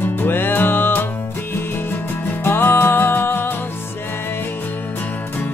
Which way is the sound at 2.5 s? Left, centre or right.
Left.